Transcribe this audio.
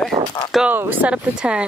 Go, set up the tent.